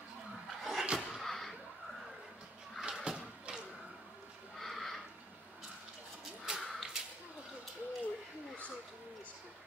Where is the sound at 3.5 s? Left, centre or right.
Centre.